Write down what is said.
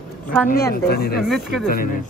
3年です。根付けですね。